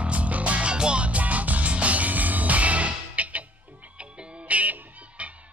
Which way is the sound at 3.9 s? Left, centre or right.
Right.